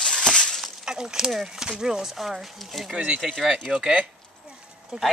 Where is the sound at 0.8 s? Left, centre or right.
Centre.